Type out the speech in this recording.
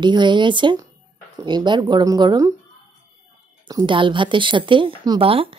হয়ে গেছে। এবার গরম গরম ডাল ভাতের সাথে বা